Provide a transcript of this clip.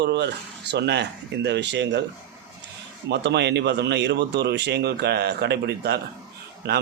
ஒருவர் சொன்ன இந்த விஷயங்கள் மொத்தமாக எண்ணி பார்த்தோம்னா 21 விஷயங்கள் கடைபிடித்தால் நாம்.